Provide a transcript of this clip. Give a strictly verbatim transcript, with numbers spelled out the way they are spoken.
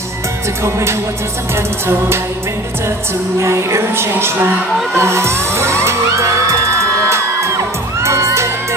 เธอคงไม่รู้ว่าเธอสำคัญเท่าไรไม่รู้เธอทำไง You change my life.